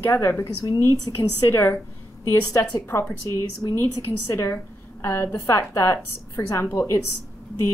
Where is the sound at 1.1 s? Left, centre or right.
Left.